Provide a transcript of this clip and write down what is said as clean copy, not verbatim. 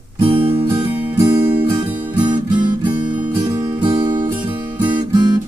(no speech)